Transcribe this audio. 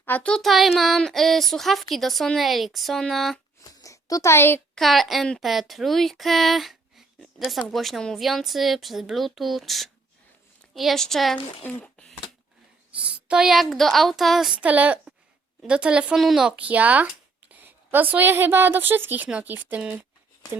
A tutaj mam słuchawki do Sony Ericssona. Tutaj KMP trójkę. Zestaw głośno mówiący przez Bluetooth. I jeszcze stojak do auta do telefonu Nokia. Pasuje chyba do wszystkich Nokii w tym.